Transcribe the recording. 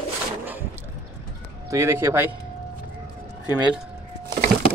तो ये देखिए भाई फीमेल।